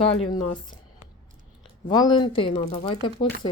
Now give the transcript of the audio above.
Далі в нас Валентина. Давайте по.